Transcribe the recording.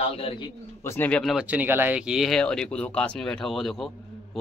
लाल colour की, उसने भी अपना बच्चा निकाला है। एक ये है और एक उधर काश में बैठा हुआ देखो।